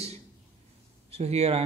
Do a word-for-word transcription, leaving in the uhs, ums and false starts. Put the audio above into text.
So here I